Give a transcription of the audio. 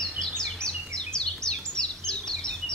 (no speech)